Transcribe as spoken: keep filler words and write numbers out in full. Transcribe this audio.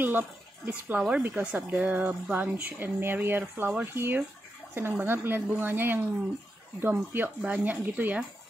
Love this flower because of the bunch and merrier flower here. Senang banget melihat bunganya yang dompyok banyak gitu ya.